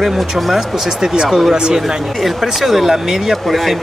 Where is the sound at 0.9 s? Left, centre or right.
Right.